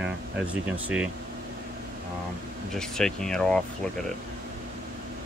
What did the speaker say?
As you can see, just taking it off, look at it.